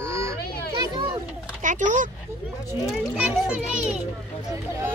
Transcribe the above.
चाचू।